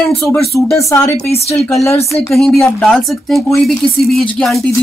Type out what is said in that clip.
And sober suit है, सारे pastel colour से कहीं भी आप डाल सकते हैं, कोई भी किसी भी एज की आंटी।